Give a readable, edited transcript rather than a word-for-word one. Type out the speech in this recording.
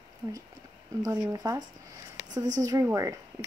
Loading really fast. So this is reward.